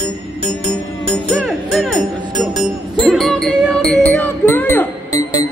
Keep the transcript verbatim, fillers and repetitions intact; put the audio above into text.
Sing it, sing it. Let's go. Sing it, ogie, ogie, ogie.